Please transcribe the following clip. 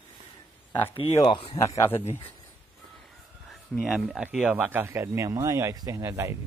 Aqui, ó, a casa de minha, aqui, ó, a casa de minha mãe, ó, externa da.